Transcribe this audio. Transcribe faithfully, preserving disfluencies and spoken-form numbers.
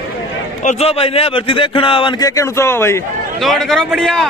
और जो भाई नया भर्ती देखना वन के कहना चाहो भाई? जोड़ करो बढ़िया।